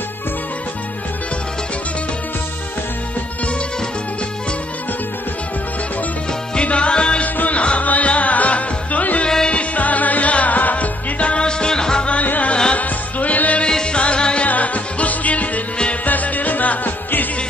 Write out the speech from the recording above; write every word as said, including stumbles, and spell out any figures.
Gider aşkın havaya, duyuları sanaya. Gider aşkın havaya, duyuları sanaya. Buz kildin mi bestirme, gitsin.